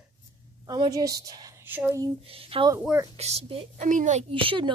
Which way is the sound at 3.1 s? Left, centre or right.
Right.